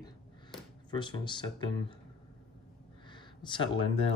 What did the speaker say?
First, we're gonna set them. Let's set Linda.